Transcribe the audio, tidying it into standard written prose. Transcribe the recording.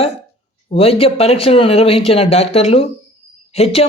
వైద్య పరీక్షలు నిర్వహించిన డాక్టర్లు హెచ్ఎం.